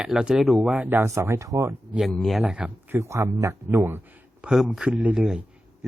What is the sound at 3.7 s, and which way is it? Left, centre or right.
Speech, right.